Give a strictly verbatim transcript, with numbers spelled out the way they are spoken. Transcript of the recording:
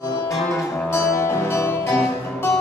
(no speech)